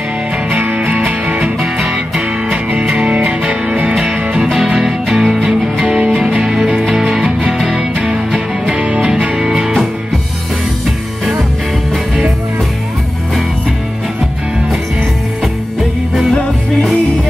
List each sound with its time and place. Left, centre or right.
0.5 s music: right
1.4 s music: centre
4.7 s music: centre
8.6 s music: right; by 9.8 s centre